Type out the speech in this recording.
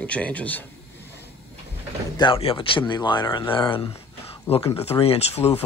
Changes. I doubt you have a chimney liner in there, and looking at the 3-inch flue for